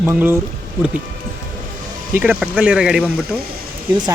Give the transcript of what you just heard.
ಮಂಗಳೂರು, ಉಡುಪಿ. ಈ ಕಡೆ ಪಕ್ಕದಲ್ಲಿರೋ ಗಾಡಿ ಬಂದ್ಬಿಟ್ಟು ಇದು.